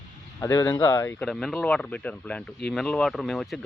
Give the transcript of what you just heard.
అదేవిధంగా ఇక్కడ mineral water పెట్టారు ప్లాంట్. ఈ మినరల్ వాటర్ మేము వచ్చి